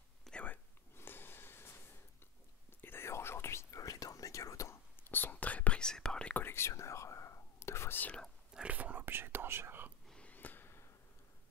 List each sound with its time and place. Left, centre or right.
0.3 s whispering: centre
0.9 s snort: left
2.8 s whispering: left
3.7 s whispering: left
5.0 s whispering: left
5.8 s whispering: centre
6.3 s whispering: left
8.5 s whispering: right
10.2 s a sound: left